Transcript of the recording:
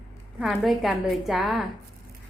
ทานด้วยกันเลยจ้า